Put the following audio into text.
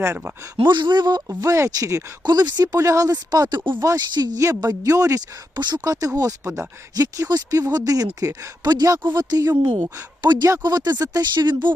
Можливо, ввечері, коли всі полягали спати, у вас ще є бадьорість пошукати Господа, якихось півгодинки, подякувати Йому, подякувати за те, що Він був.